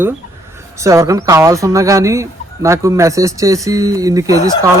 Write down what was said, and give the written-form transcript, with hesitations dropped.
So ఎవరికైనా కావాల్సి ఉన్నా కానీ నాకు మెసేజ్ చేసి ఇన్ని కేజీస్ కావాలి.